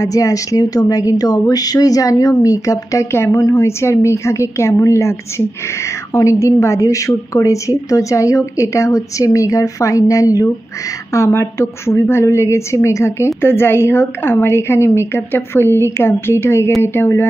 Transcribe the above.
কাজে আসলেও তোমরা কিন্তু অবশ্যই জানিও মেকআপটা কেমন হয়েছে আর মেঘাকে কেমন লাগছে। অনেকদিন বাদেও শ্যুট করেছি। তো যাই হোক, এটা হচ্ছে মেঘার ফাইনাল লুক। আমার তো খুবই ভালো লেগেছে মেঘাকে। তো যাই হোক, আমার এখানে মেকআপটা ফুললি কমপ্লিট হয়ে গেল। এটা হলো।